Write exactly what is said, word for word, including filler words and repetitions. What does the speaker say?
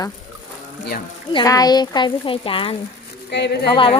ยัง ไก่ไก่ไปใส่จาน ไก่ไป เขาว่า